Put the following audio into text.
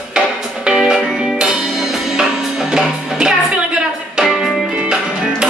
You guys feeling good out there?